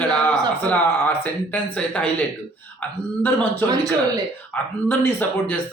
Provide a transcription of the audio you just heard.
అసలు ఆ సెంటెన్స్ అయితే హైలైట్. అందరు మంచోళ్ళు ఇక్కడ, మంచోళ్ళే. అందరినీ సపోర్ట్ చేస్తారు.